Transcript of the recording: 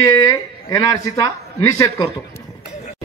CAA NRCचा निषेध करतो.